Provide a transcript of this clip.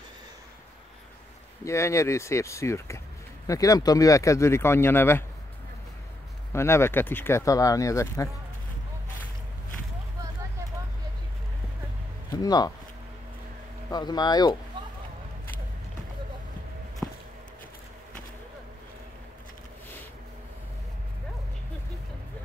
Gyönyörű, szép szürke. Neki nem tudom, mivel kezdődik anyja neve. A neveket is kell találni ezeknek. Na, az már jó.